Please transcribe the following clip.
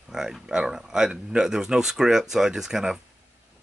I don't know. There was no script, so I just kind of